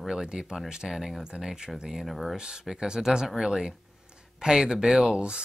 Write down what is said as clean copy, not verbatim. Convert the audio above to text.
Really deep understanding of the nature of the universe, because it doesn't really pay the bills.